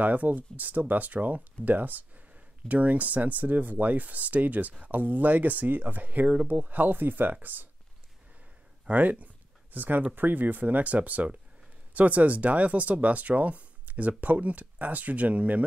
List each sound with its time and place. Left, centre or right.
0.0 s speech: right
8.8 s a sound: right
10.1 s speech: right